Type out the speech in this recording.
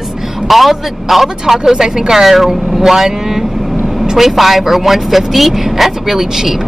All the tacos I think are $125 or $150, and that's really cheap.